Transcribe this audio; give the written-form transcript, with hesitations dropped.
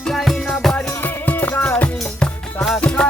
চাই না বাড়ি গাড়ি টাকা।